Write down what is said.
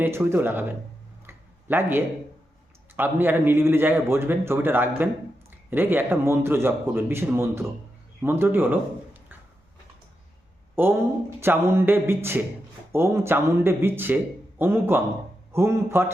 মেয়ের ছবিতেও লাগাবেন। লাগিয়ে আপনি একটা নিরিবিলি জায়গায় বসবেন, ছবিটা রাখবেন, রেখে একটা মন্ত্র জপ করবেন, বিশেষ মন্ত্র। মন্ত্রটি হলো ওং চামুণ্ডে বিচ্ছে, ওং চামুণ্ডে বিচ্ছে অমুকং হুং ফট।